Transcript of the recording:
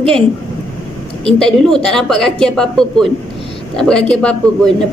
Kan? Intai dulu, tak nampak kaki apa-apa pun. Tak nampak kaki apa-apa pun.